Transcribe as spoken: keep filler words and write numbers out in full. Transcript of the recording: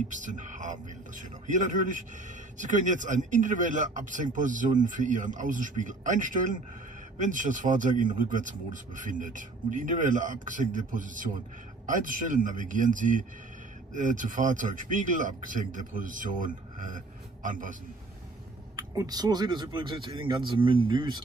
Liebsten haben will. Das steht auch hier natürlich. Sie können jetzt eine individuelle Absenkposition für Ihren Außenspiegel einstellen, wenn sich das Fahrzeug in Rückwärtsmodus befindet. Um die individuelle abgesenkte Position einzustellen, navigieren Sie äh, zu Fahrzeugspiegel, abgesenkte Position äh, anpassen. Und so sieht es übrigens jetzt in den ganzen Menüs.